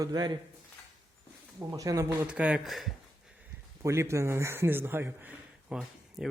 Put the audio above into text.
Двері. Бо машина була така, як поліплена, не знаю. От. І